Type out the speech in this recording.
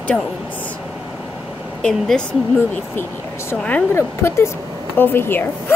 Stones in this movie theater. So I'm going to put this over here.